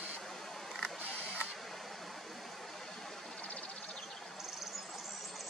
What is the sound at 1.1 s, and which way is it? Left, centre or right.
Camera, left.